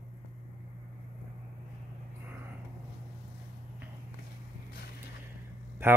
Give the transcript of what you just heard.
Power.